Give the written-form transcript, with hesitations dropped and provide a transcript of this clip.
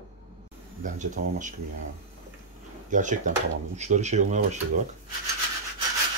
Bence tamam aşkım ya. Gerçekten tamam. Uçları şey olmaya başladı bak.